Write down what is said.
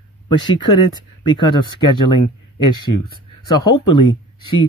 But she couldn't because of scheduling issues. So hopefully she